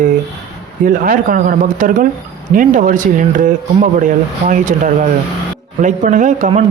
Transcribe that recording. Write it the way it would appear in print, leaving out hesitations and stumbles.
இதில் ஆயிரக்கணக்கான பக்தர்கள் நீண்ட வரிசையில் நின்று கும்பப்படையல் வாங்கி சென்றார்கள். லைக் பண்ணுங்கள், கமெண்ட்.